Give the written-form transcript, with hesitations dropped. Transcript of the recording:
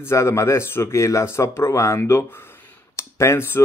Ma adesso che la sto provando penso